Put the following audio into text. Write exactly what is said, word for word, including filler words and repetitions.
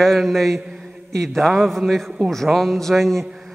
I dawnych urządzeń.